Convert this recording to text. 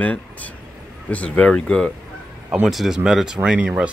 Mint. This is very good. I went to this Mediterranean restaurant.